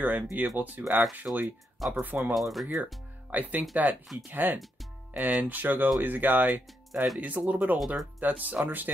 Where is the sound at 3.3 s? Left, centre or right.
Right.